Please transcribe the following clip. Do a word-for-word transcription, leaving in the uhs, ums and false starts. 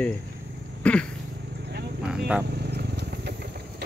Mantap.